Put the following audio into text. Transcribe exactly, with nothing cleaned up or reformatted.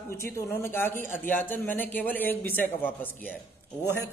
पूछी तो उन्होंने कहा कि अधियाचन मैंने केवल एक विषय का वापस किया है, वो है।